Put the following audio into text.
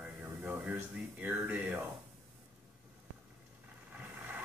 All right, here we go. Here's the Airedale.